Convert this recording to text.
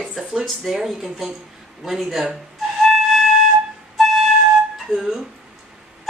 If the flute's there, you can think Winnie the Pooh.